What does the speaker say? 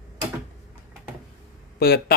เปิดเต